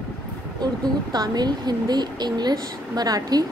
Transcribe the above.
Urdu, Tamil, Hindi, English, Marathi.